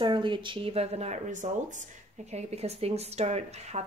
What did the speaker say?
Achieve overnight results, okay, because things don't happen.